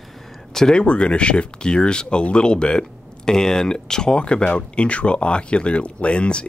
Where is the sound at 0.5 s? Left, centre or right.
Centre.